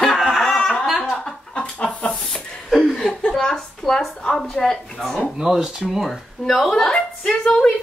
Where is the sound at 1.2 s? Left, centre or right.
Centre.